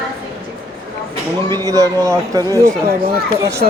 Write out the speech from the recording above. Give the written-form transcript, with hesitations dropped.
Bunun bilgilerini ona aktarıyorsan. Yok abi, anahtar.